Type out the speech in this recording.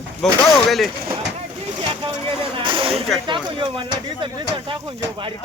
भाऊ, का भाव गेले? 351. टाकून घेऊ म्हणलं, डिझेल बिझेल टाकून घेऊ भारी.